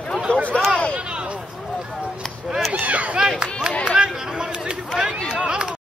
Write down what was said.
Don't stop.